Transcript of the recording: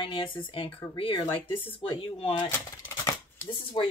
Finances and career. Like, this is what you want. This is where